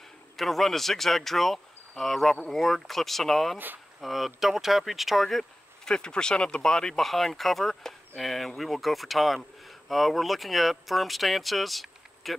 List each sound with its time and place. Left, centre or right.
0.4 s speech: centre
3.5 s speech: right
4.0 s speech: centre